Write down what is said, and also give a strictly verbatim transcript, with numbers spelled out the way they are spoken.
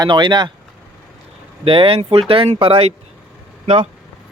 Okay na. Then, full turn pa right. No?